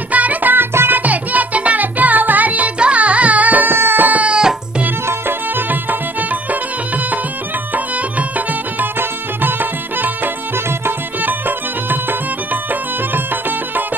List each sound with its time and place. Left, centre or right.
0.1 s music: right
1.0 s music: right
3.7 s baby cry: right
4.4 s music: centre
9.4 s music: right